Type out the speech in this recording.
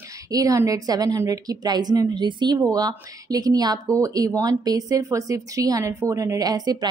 800 700 की प्राइस में रिसीव होगा, लेकिन ये आपको एवॉन पे सिर्फ और सिर्फ 300 400 ऐसे प्राइस।